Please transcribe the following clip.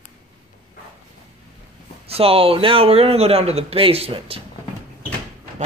So now we're going to go down to the basement. My